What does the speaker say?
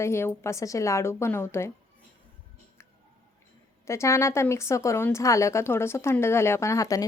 हे उपवासाचे लाडू बनवतोय. तर छान आता मिक्स करून झालं का थोडंसं थंड झालं आपण हाताने.